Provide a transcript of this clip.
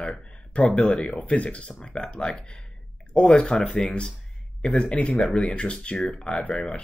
Probability or physics or something like that. Like all those kind of things. If there's anything that really interests you, I very much